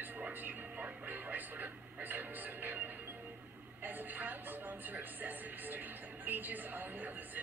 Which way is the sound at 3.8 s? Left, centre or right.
Right.